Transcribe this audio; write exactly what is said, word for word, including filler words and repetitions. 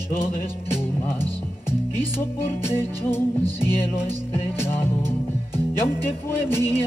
De espumas, quiso por techo un cielo estrellado, y aunque fue mía.